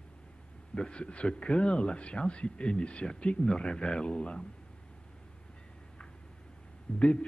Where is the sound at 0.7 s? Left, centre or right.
Left.